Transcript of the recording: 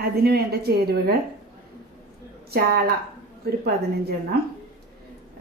അതിനു വേണ്ട ചേരുവകൾ: ചാള ഒരു 15 എണ്ണം,